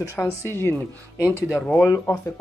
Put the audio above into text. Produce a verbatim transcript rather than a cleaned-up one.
To transition into the role of a